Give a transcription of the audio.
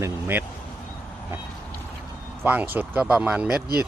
1 เมตร กว้างสุดก็ประมาณเมตร